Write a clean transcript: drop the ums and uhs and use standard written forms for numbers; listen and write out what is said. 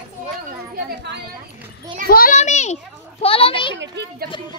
Follow me, follow me.